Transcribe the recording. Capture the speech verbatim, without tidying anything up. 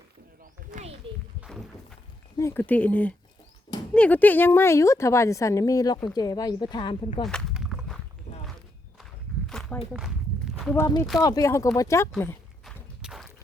นี่กุฏินี่ นี่กุฏิยังไม่อยู่ถ้าว่าจะสั่นนี่มีล็อกกุญแจไว้อยู่ไปถามเพิ่นก่อน ไปก่อน หรือว่ามีต่อไปเฮาก็บ่จักแหม